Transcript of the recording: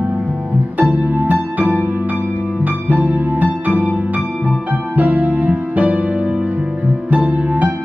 (no speech)